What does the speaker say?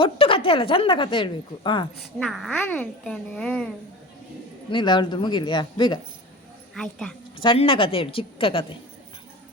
ಒಟ್ಟು ಕತೆ ಅಲ್ಲ, ಚಂದ ಕತೆ ಹೇಳಬೇಕು. ಹಾಂ. ನಾನು ಹೇಳ್ತೇನೆ. ಇಲ್ಲ, ಅವಳದು ಮುಗಿಲಿ. ಬೇಗ. ಆಯ್ತಾ? ಸಣ್ಣ ಕತೆ ಹೇಳು, ಚಿಕ್ಕ ಕತೆ.